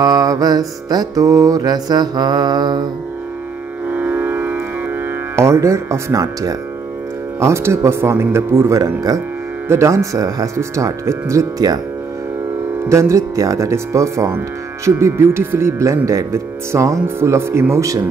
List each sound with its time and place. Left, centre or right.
0.0 s music: right
3.9 s music: right
5.3 s speech: right
7.3 s speech: right
12.8 s speech: right